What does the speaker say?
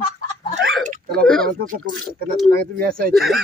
Kalau memang itu kena tulang itu biasa itu.